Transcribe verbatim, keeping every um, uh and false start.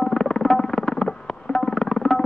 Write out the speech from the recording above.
(no speech)